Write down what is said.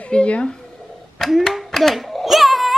4. 1, 2.